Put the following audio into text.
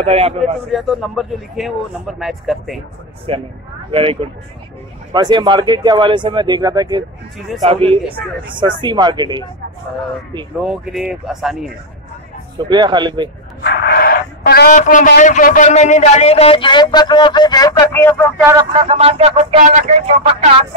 है यहाँ पे? तो नंबर जो लिखे हैं वो नंबर मैच करते हैं। चलें, वेरी गुड। बस ये मार्केट के हवाले से मैं देख रहा था कि चीज़ें काफ़ी सस्ती मार्केट है, लोगों के लिए आसानी है। शुक्रिया खालिद भाई। मोबाइल चौपर में नहीं डालिएगा, जेब कतरों से जेब कतरियों से उपचार अपना सामान का खुद ख्याल रखें, चौपर का हाथ।